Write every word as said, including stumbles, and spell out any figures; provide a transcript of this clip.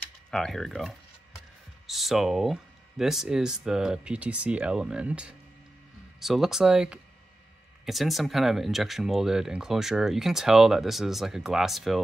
Ah, here we go. So this is the P T C element. So it looks like it's in some kind of injection molded enclosure. You can tell that this is like a glass filled.